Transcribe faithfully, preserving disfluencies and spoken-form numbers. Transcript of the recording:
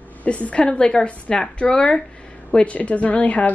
This is kind of like our snack drawer, which it doesn't really have